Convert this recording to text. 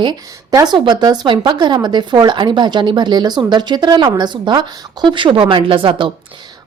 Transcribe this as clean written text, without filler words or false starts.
त्यासोबतच स्वयंपाकघरामध्ये फळ आणि भाज्यांनी भरलेलं सुंदर चित्र लावणं सुद्धा खूप शुभ मानलं जातं.